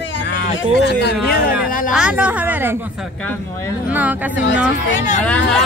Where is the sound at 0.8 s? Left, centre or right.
Left.